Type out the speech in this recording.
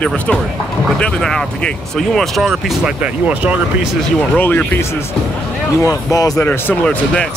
Different story, but definitely not out the gate. So you want stronger pieces like that. You want stronger pieces, you want rollier pieces, you want balls that are similar to that.